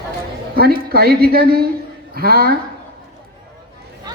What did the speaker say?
आणि काही ठिकाणी हा.